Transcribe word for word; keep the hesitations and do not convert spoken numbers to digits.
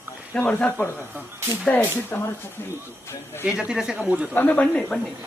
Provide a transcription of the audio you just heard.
કે વરસાદ પડશે, સીધા એક્ઝિટ તમારા છતની નીચે. એ જતી રહેશે કે હું જતો? તમે બંને બંને.